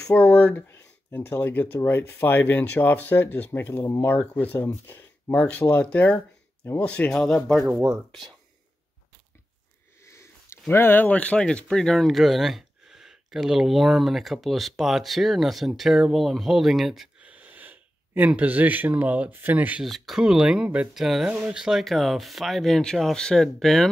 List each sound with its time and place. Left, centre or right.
0.1 s speech: left; by 7.6 s centre
10.0 s a sound: left
10.7 s speech: left; by 17.1 s centre
17.2 s speech: right
19.8 s speech: centre
20.9 s speech: centre